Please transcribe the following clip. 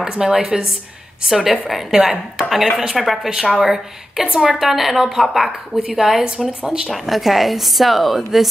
Because my life is so different. Anyway, I'm gonna finish my breakfast, shower, get some work done, and I'll pop back with you guys when it's lunchtime. Okay, so this